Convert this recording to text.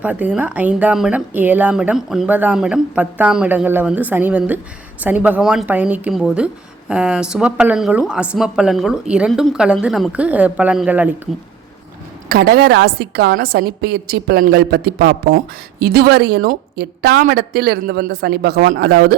பார்த்திங்கன்னா 5ஆம் இடம், 7ஆம் இடம், 9ஆம் இடம், 10ஆம் இடங்களில் வந்து சனி பகவான் பயணிக்கும் போது சுப பலன்களும் அசுப பலன்களும் இரண்டும் கலந்து நமக்கு பலன்கள் அளிக்கும். கடக ராசிக்கான சனிப்பெயர்ச்சி பலன்கள் பற்றி பார்ப்போம். இதுவரையிலும் 8ஆம் இடத்தில் இருந்து வந்த சனி பகவான், அதாவது